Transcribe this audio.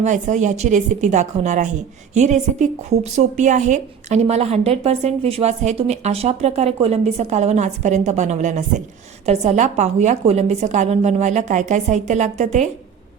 बनवायचं याची रेसिपी दाखवणार आहे. ही रेसिपी खूप सोपी आहे आणि मला 100% विश्वास आहे तुम्ही अशा प्रकारे कोलंबीचं कालवण आजपर्यंत बनवलं नसेल. तर चला पाहूया कोलंबीचं कालवण बनवायला काय काय साहित्य लागतं ते.